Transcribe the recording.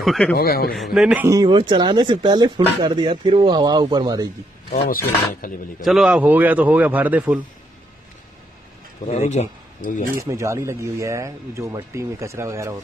हो गया, हो गया, हो गया। नहीं नहीं, वो चलाने से पहले फुल कर दिया, फिर वो हवा ऊपर मारेगी। खाली वाली। चलो अब हो गया तो हो गया, भर दे फुल। रुक जा, रुक जा। ये इसमें जाली लगी हुई है, जो मट्टी में कचरा वगैरह होता।